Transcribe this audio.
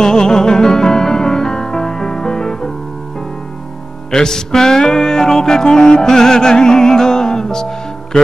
Espero que comprendas que